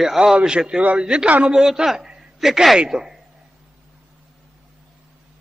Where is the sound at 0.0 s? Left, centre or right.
Centre.